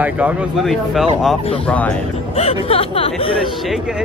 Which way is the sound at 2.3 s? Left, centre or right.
Centre.